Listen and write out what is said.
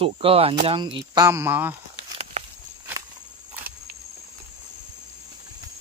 Keranjang hitam mah.